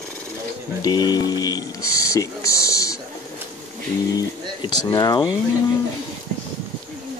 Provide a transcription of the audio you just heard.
Day 6. It's now.